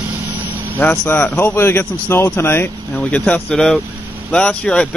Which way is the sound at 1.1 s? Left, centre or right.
Left.